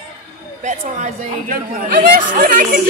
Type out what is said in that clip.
Bets on Isaiah getting the one. I wish that I could.